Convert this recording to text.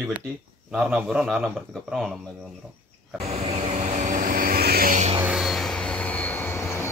வெட்டி நாரணாபுரம், நாரணாபுரத்துக்கு அப்புறம் நம்ம இது வந்துடும்.